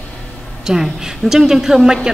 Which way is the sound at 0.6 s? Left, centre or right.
Centre.